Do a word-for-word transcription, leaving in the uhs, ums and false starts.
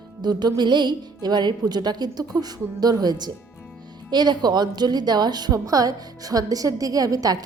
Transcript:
দুটো মিলেই এবারের পুজোটা কিন্তু খুব সুন্দর হয়েছে। এই দেখো, অঞ্জলি দেওয়ার সময় সন্দেশের দিকে আমি তাকিয়ে।